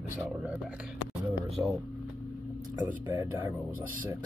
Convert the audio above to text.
This out, we're right back. Another result of his bad die roll was a 6.